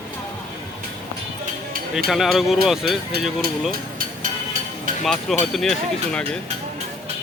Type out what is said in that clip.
এখানে আরো গরু আছে, এই যে গরুগুলো মাত্র হয়তো নিয়ে আসে কিছুক্ষণ আগে।